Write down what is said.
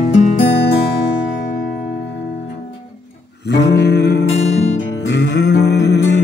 (no speech)